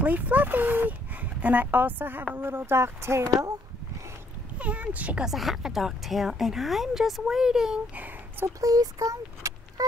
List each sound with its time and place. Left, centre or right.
0.0 s a woman's voice: right
4.6 s speech: right
5.2 s a woman's voice: centre
7.9 s a sound: right
8.5 s speech: right